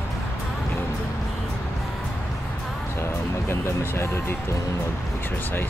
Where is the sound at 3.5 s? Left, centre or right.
Left.